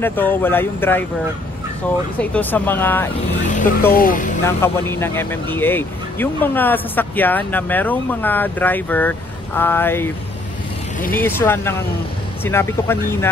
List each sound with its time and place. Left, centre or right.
0.0 s speech: centre
2.1 s speech: centre
3.9 s speech: left
4.5 s speech: centre